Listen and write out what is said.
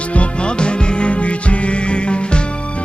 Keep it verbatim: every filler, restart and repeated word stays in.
Topla benim için.